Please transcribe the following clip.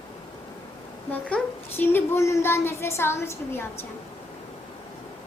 Bakın, şimdi burnumdan nefes almış gibi yapacağım.